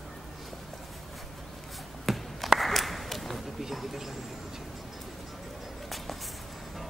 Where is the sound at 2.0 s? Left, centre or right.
Centre.